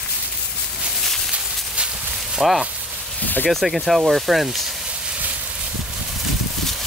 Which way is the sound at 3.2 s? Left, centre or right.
Left.